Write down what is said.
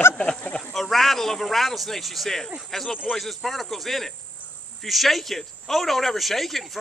A rattle of a rattlesnake, she said, has little poisonous particles in it. If you shake it, oh, don't ever shake it in front.